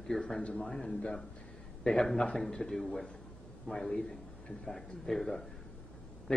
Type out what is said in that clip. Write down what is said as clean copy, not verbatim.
Dear friends of mine, and they have nothing to do with my leaving. In fact, they